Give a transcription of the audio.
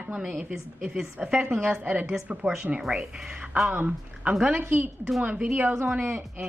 Women if it's affecting us at a disproportionate rate. I'm gonna keep doing videos on it.